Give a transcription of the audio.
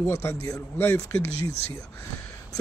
الوطن ديالو، لا يفقد الجنسية.